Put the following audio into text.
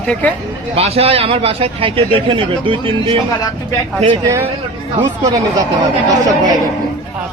থেকে? বাসায়, আমার বাসায় থেকে দেখে নেবে, 2-3 দিন থেকে বুঝ করে নিয়ে যেতে হবে দর্শক ভাইদেরকে।